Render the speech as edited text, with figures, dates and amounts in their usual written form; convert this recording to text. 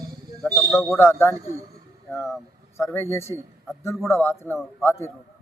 గతంలో కూడా దానికి సర్వే చేసి హద్దులు కూడా పాతిర్రు.